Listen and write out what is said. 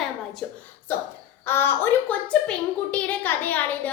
ഞാൻ വായിച്ചു. സോ ഒരു കൊച്ചു പെൺകുട്ടിയുടെ കഥയാണിത്.